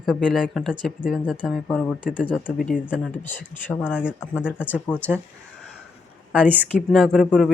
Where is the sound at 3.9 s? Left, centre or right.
Centre.